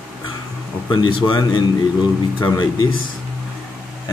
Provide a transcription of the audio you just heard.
Open this one and it will become like this.